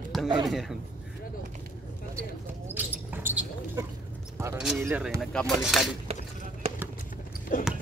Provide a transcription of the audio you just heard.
Tangina yan. Parang healer eh, nagkamali-palit.